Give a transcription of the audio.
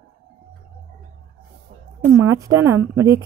মাছটা না রেখে।